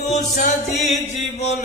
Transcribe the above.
সাজি জীবন।